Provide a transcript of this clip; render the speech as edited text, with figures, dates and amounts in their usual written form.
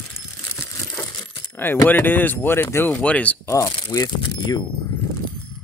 All right, what it is, what it do, what is up with you?